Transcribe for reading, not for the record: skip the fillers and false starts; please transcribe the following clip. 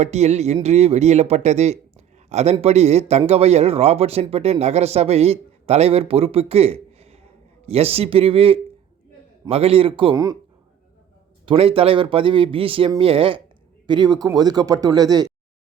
பட்டியல் இன்று வெளியிடப்பட்டது. அதன்படி தங்கவயல் ராபர்ட்சன்பேட்டை நகரசபை தலைவர் பொறுப்புக்கு SC பிரிவு மகளிருக்கும், துணைத் தலைவர் பதவி BCMA பிரிவுக்கும் ஒதுக்கப்பட்டுள்ளது.